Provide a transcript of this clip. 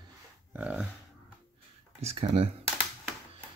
Just kind of